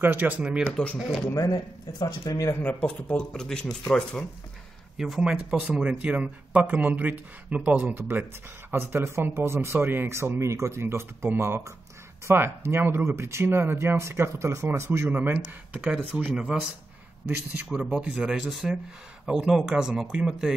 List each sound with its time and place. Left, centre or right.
0.0 s speech: right
0.9 s speech: centre
1.3 s speech: left
2.0 s speech: left
2.6 s speech: left
3.3 s speech: centre
4.9 s speech: centre
7.9 s speech: right
15.4 s speech: centre
17.6 s speech: centre
18.4 s speech: centre